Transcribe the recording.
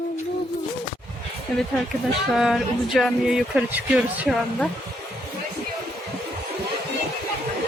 Evet arkadaşlar, Ulu Cami'ye yukarı çıkıyoruz şu anda.